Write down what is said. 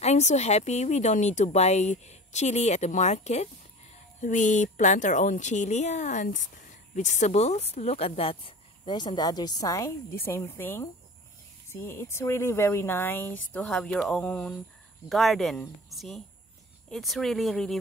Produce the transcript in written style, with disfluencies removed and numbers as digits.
I'm so happy we don't need to buy chili at the market. We plant our own chili and vegetables. Look at that. There's on the other side, the same thing. See, it's really very nice to have your own garden. See, it's really, really